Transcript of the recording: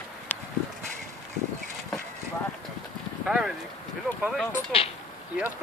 Става, бе, Вело, падай, защото и аз.